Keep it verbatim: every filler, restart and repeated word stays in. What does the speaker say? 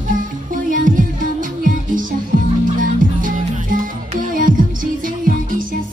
我让年华猛然一下慌乱，我让空气突然一下。